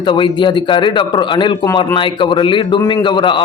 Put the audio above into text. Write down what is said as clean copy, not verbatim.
ವೈದ್ಯಾಧಿಕಾರಿ ಡಾಕ್ಟರ್ ಅನಿಲ್ ಕುಮಾರ್ ನಾಯ್ಕ್ ಅವರಲ್ಲಿ ಡುಮ್ಮಿಂಗ್ ಅವರ.